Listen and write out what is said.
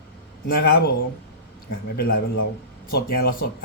นะครับผม อ่ะไม่เป็นไรมันเราสดไงเราสด